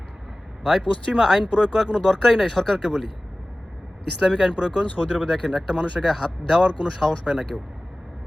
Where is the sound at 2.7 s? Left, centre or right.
Centre.